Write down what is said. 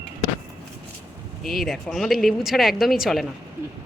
এই দেখো, আমাদের লেবু ছাড়া একদমই চলে না।